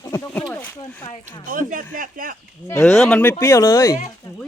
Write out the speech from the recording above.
มันดกเกินไปค่ะ โอ้แซ่บแซ่บแซ่บ เออ มันไม่เปรี้ยวเลย